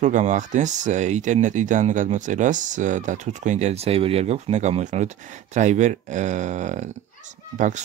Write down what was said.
პროგრამა ახდენს ინტერნეტიდან გადმოწერას და თუ თქვენ ინტერნეტის დრაივერი არ გაქვთ, უნდა გამოიყენოთ დრაივერ ბაქს.